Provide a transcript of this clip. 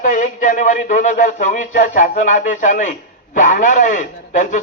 1 जानेवारी 2026च्या शासन आदेशाने जाणार आहे. त्यांचं.